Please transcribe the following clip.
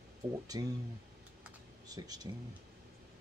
14, 16.